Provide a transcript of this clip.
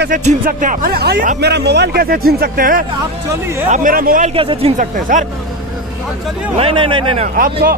कैसे छीन सकते हैं आप? आप मेरा मोबाइल कैसे छीन सकते हैं? आप चलिए। आप मेरा मोबाइल कैसे छीन सकते हैं सर? नहीं नहीं नहीं नहीं, आपको।